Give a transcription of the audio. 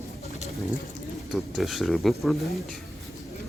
Тут теж риби продають.